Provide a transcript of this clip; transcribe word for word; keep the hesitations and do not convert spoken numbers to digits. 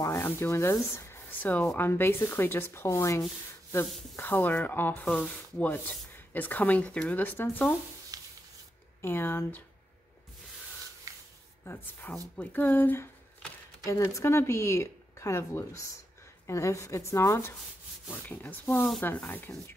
Why I'm doing this. So I'm basically just pulling the color off of what is coming through the stencil, and that's probably good. And it's gonna be kind of loose, and if it's not working as well, then I can